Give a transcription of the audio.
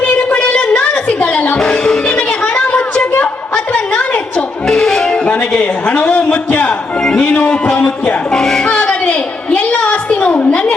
ನೀರು ಕುಡಿಯಲು ನಾನು ಸಿದ್ಧಳಲ್ಲ. ನಿಮಗೆ ಹಣ ಮುಖ್ಯ ಅಥವಾ ನಾನು ಹೆಚ್ಚು? ನನಗೆ ಹಣವೂ ಮುಖ್ಯ, ನೀನು ಪ್ರಾಮುಖ್ಯ. ಹಾಗಾದ್ರೆ ಎಲ್ಲ ಆಸ್ತಿನೂ ನನ್ನ.